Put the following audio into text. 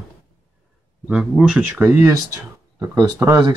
Заглушечка есть. Такой стразик.